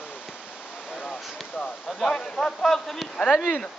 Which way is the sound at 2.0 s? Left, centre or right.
Centre.